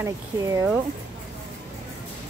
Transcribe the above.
Kind of cute.